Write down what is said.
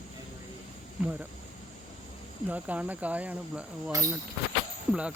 മരം. ഇതാ കാണുന്ന കായാണ് വാൽനട്ട്, ബ്ലാക്ക്.